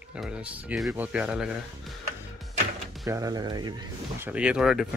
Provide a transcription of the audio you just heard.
ज़बरदस्त, ये भी बहुत प्यारा लग रहा है, प्यारा लग रहा है ये भी माशाल्लाह। ये थोड़ा डिफरेंट।